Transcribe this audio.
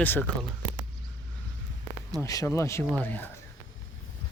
Sakalı. Maşallah ki var yani.